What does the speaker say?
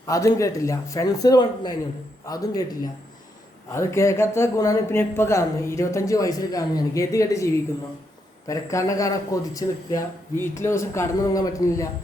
അതും കേട്ടില്ല. ഫെൻസർ പറഞ്ഞിട്ടുണ്ടായിരുന്നു, അതും കേട്ടില്ല. അത് കേൾക്കാത്ത ഗുണമാണ് പിന്നെ ഇപ്പം കാണുന്നത്. 25 വയസ്സിൽ കാണുന്നത് ഞാൻ ഗതി കെട്ട് ജീവിക്കുന്നു. പെരക്കാരനെ കാണാൻ കൊതിച്ച് നിൽക്കുക. വീട്ടിലെ ദിവസം കടന്നു തുടങ്ങാൻ പറ്റുന്നില്ല.